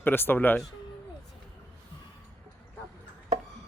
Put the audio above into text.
Переставляй.